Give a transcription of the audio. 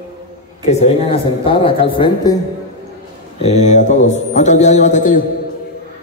Que se vengan a sentar acá al frente. A todos. No te olvides de llevarte aquello.